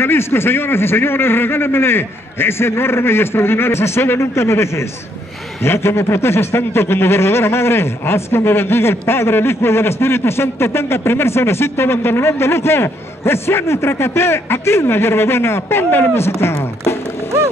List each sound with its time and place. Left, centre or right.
0.0 s a man's voice: left